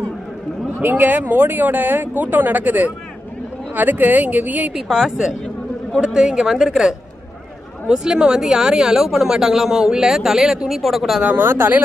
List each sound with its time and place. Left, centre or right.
0.7 s speech: right
4.7 s speech: centre
11.2 s speech: right